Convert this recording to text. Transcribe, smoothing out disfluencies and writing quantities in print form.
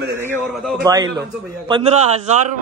दे देंगे। और बताओ भाई लो 15,000।